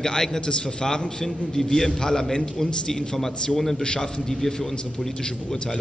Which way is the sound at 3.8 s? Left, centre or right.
Left.